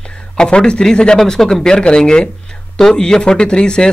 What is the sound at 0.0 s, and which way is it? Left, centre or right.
Speech, centre.